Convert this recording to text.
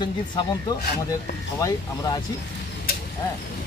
রঞ্জিত সামন্ত, আমাদের সবাই আমরা আছি। হ্যাঁ।